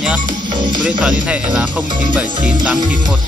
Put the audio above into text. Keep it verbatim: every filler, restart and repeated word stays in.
Nhé. Số điện thoại liên hệ là không chín bảy chín tám chín một.